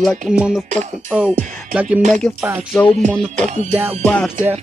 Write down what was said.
Like a motherfucking O, like a Megan Fox, oh motherfucking that rocks, that.